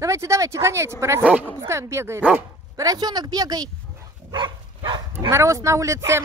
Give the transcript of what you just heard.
Давайте, давайте, гоняйте поросенка, пускай он бегает. Поросенок, бегай. Мороз на улице.